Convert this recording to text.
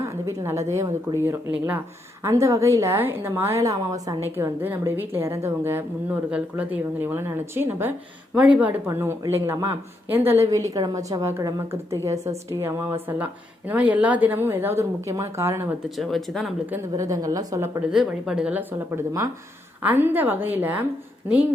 அந்த வீட்டில் நல்லதே வந்து குடியேறும் இல்லைங்களா? அந்த வகையில் இந்த மாயாள அமாவாசை அன்னைக்கு வந்து நம்முடைய வீட்டில் இறந்தவங்க, முன்னோர்கள், குலதெய்வங்கள் இவங்களாம் நினச்சி நம்ம வழிபாடு பண்ணுவோம் இல்லைங்களாம்மா? எந்த அளவு வெள்ளிக்கிழமை, செவ்வாய்க்கிழமை, கிருத்திகை, சஷ்டி, அமாவாசைலாம் இந்த மாதிரி எல்லா தினமும் ஏதாவது ஒரு முக்கியமான காரணம் வச்சு தான் நம்மளுக்கு இந்த விரதங்கள்லாம் சொல்லப்படுது, வழிபாடுகள்லாம் சொல்லப்படுதுமா. அந்த வகையில் நீங்கள்